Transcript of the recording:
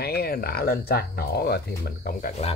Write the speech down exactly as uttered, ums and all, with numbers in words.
Máy đã lên xăng nổ rồi thì mình không cần làm.